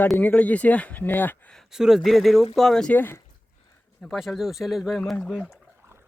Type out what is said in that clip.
ગાડી નીકળી ગઈ છે ને સૂરજ ધીરે ધીરે ઉગતો આવે છે. ને પાછળ જો શૈલેષભાઈ, મહેશભાઈ.